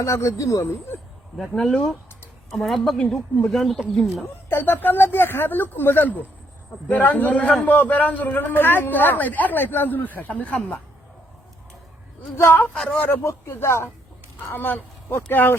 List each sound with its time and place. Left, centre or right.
0.0 s speech: left
0.6 s speech: left
1.4 s speech: centre
4.4 s a man's voice: left
12.5 s speech: left
12.7 s speech: centre
13.2 s speech: left